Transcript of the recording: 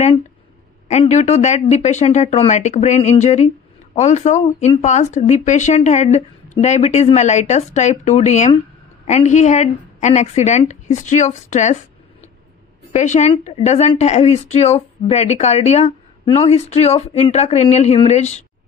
And due to that the patient had traumatic brain injury. Also in past the patient had diabetes mellitus type 2 DM and he had an accident, history of stress. Patient doesn't have history of bradycardia, no history of intracranial hemorrhage.